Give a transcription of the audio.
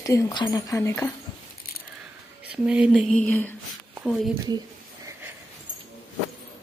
हूँ खाना खाने का, इसमें नहीं है कोई भी।